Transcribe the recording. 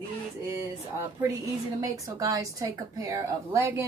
These is pretty easy to make. So guys, take a pair of leggings.